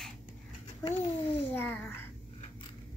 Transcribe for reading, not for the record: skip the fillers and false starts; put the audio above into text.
We.